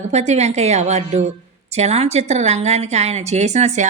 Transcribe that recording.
Raghupathi Venkaiah award చలనచిత్ర రంగానికి ఆయన చేసిన సేవ.